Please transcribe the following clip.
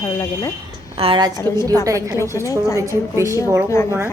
ভালো লাগে না। আর আজকে ভিডিওটা এখানেই শেষ করবো, বেশি বেশি বড় করবো না।